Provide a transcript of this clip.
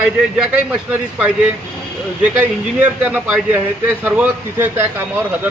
पाहिजे, ज्या काही मशिनरीज पाहिजे, जे काही इंजिनियर त्यांना पाहिजे आहे, ते सर्व तिथे त्या कामावर हजर.